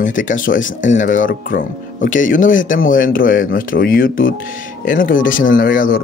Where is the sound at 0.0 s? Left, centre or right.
Left.